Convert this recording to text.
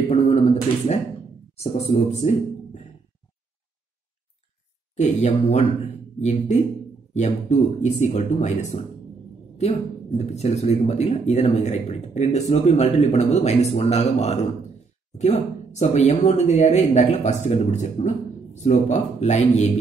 பண்ணுவோம் நம்ம இந்த பேஸில். ஸோ அப்போ slopes, okay, m1 into m2 is equal to -1. ஓகேவா? இந்த பிக்சரில் சொல்லியிருக்கோம் பார்த்தீங்களா? இதை நம்ம இங்கே ரைட் பண்ணிட்டோம். ரெண்டு ஸ்லோப்பையும் மல்டிப்ளை பண்ணும்போது -1ஆக மாறும். ஓகேவா? ஸோ அப்போ எம் ஒன்னுங்கிற யாரு? இந்த இடத்துல first கண்டுபிடிச்சிருக்கோம்னா slope of line AB.